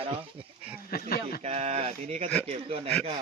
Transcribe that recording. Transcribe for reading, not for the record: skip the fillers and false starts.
เนาะพฤศจิกาทีนี้ก็จะเก็บตัวไหนก็